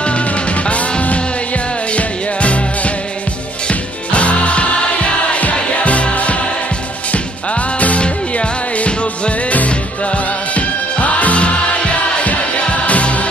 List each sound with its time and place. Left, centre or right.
0.0 s music: left